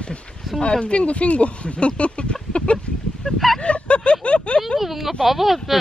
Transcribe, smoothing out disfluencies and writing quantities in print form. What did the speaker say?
아, 핑구, 핑구. 핑구 뭔가 바보 같아.